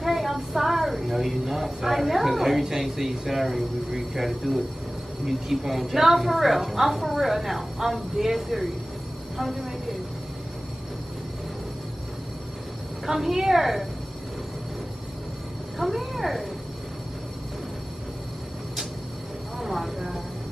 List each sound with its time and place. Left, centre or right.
0.0 s a woman's voice: centre
13.0 s a woman's voice: centre
15.8 s a woman's voice: centre
19.6 s speech: centre